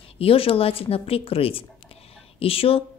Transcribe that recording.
Ее желательно прикрыть. Еще